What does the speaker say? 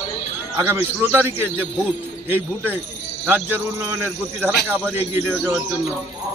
আগামী 16 তারিখে যে ভোট, এই ভোটে রাজ্যের উন্নয়নের গতিধারাকে আবার এগিয়ে নিয়ে যাওয়ার জন্য।